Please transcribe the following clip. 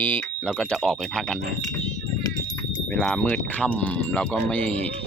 เราก็จะออกไปพักกันนะ เวลามืดค่ำเราก็ไม่